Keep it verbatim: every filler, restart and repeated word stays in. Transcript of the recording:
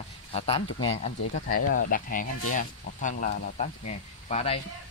tám mươi ngàn, anh chị có thể đặt hàng anh chị ha. Một thân là là tám mươi ngàn. Và ở đây.